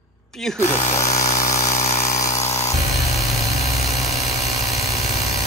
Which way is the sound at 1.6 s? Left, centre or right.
Left.